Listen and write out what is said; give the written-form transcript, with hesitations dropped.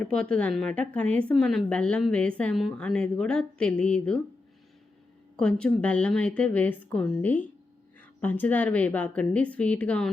సరిపోతుంది అనమాట. కనీసం మనం బెల్లం వేసాము అనేది కూడా తెలియదు. కొంచెం బెల్లం అయితే వేసుకోండి, పంచదార వేయబాకండి, స్వీట్గా.